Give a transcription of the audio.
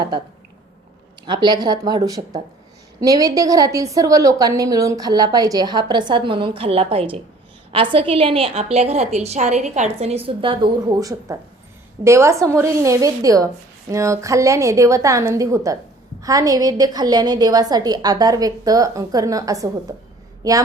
जातात, आपल्या घरात वाढू शकतात. नैवेद्य घरातील सर्व लोकांनी मिळून खाल्ला पाहिजे. हा प्रसाद म्हणून खाल्ला पाहिजे. असं केल्याने आपल्या घरातील शारीरिक अडचणीसुद्धा दूर होऊ शकतात. देवासमोरील नैवेद्य खाल्ल्याने देवता आनंदी होतात. हा नैवेद्य खाल्ल्याने देवासाठी आदर व्यक्त करणं असं होतं. या.